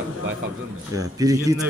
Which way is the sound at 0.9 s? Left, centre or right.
Centre.